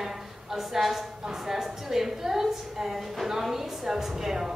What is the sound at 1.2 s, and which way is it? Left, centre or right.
A woman's voice, centre.